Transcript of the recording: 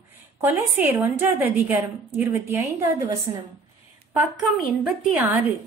கொலோசெயர் 1வது அதிகாரம் 25வது வசனம், பக்கம் 86.